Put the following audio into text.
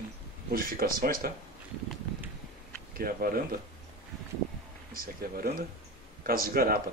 Modificações, tá? Aqui é a varanda. Esse aqui é a varanda. Casa de garapa,